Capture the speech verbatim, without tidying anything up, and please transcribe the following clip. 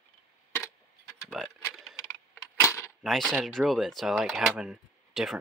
But nice set of drill bits. I like having different.